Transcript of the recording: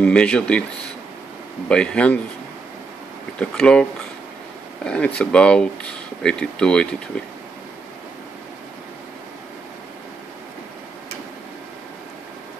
Measured it by hand with a clock, and it's about 82, 83.